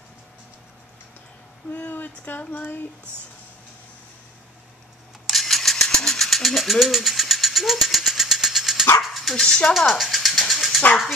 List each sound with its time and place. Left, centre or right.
1.7 s a sound: left
5.2 s mechanisms: centre
9.0 s dog: centre
9.8 s speech: centre
10.5 s dog: centre